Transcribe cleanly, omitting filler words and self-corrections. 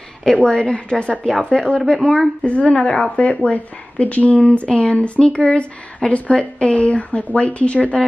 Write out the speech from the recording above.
It would dress up the outfit a little bit more. This is another outfit with the jeans and the sneakers. I just put a like white t-shirt that I